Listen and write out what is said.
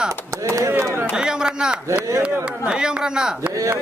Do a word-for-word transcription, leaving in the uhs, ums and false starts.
Jai Amaranna, Jai Amaranna.